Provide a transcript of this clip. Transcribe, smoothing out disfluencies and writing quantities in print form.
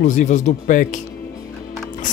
Exclusivas do pack.